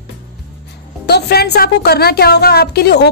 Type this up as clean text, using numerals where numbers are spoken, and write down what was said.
तो फ्रेंड्स, आपको करना क्या होगा, आपके लिए।